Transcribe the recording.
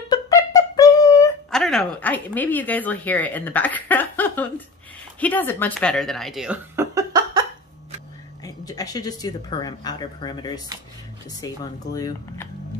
I don't know. Maybe you guys will hear it in the background. He does it much better than I do. I should just do the outer perimeters to save on glue.